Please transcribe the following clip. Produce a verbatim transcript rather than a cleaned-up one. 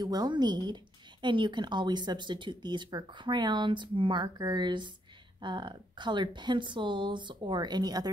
You will need, and you can always substitute these for crayons, markers, uh, colored pencils, or any other.